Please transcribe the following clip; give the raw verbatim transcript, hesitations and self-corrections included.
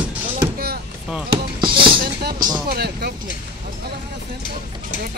कलम का हाँ। कलम का सेंटर ऊपर है कप में और कलम का सेंटर।